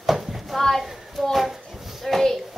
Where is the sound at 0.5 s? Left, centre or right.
Centre.